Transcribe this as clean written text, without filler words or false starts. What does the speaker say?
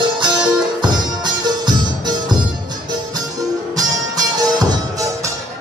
(no speech)